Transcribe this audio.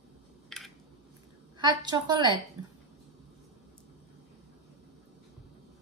Hot chocolate.